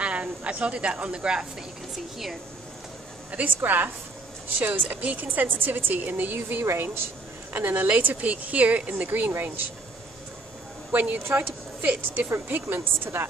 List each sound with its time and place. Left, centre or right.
0.0 s a woman's voice: right
3.4 s a woman's voice: right
6.8 s a woman's voice: right
7.9 s a woman's voice: right
10.9 s a woman's voice: right